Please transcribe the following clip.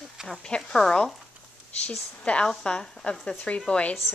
Or Pearl. She's the alpha of the three boys.